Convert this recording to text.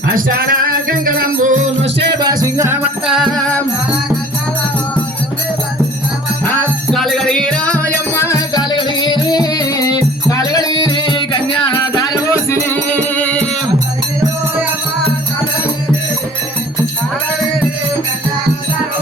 అష్టాన కంకణంబు నొష్టే బాసింగమంట. కాలుగడిగిరాయమ్మ కాలుగడిగిరి కాలుగడిగిరి కన్యా దారపోసిరి.